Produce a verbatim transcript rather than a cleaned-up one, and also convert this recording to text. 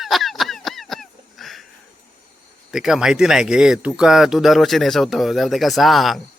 तेका माहिती नाही गे तुका. तू दरवर्षी नेसवतो, जरा तेका सांग.